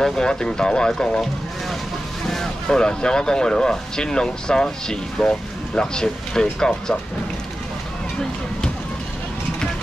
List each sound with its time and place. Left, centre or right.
0.0 s speech: centre
2.2 s speech: centre